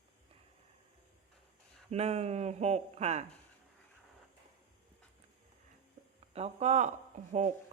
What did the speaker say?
16ค่ะ แล้วก็6